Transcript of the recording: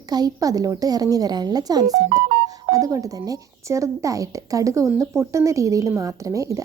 കയ്പ്പ് അതിലോട്ട് ഇറങ്ങി വരാനുള്ള ചാൻസ് ഉണ്ട്. അതുകൊണ്ട് തന്നെ ചെറുതായിട്ട് കടുക് ഒന്ന് പൊട്ടുന്ന രീതിയിൽ മാത്രമേ ഇത്